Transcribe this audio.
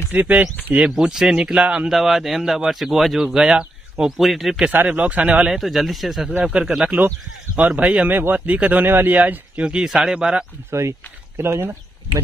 Trip है ये भुज से निकला अहमदाबाद, अहमदाबाद से गोवा जो गया, वो पूरी ट्रिप के सारे ब्लॉग्स आने वाले हैं, तो जल्दी से सब्सक्राइब कर रख लो। और भाई हमें बहुत दिक्कत होने वाली है आज, क्योंकि 12:30, सॉरी कितना बजे ना?